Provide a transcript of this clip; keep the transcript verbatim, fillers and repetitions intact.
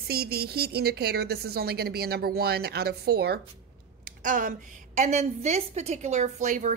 See the heat indicator. This is only gonna be a number one out of four. Um, and then this particular flavor